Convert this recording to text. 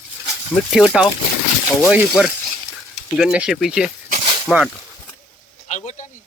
मिट्टी उठाओ और वहीं पर गन्ने से पीछे मार दो।